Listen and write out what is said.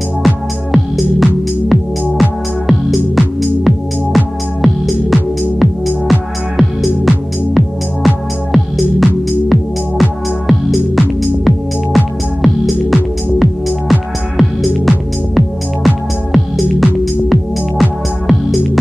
(no speech)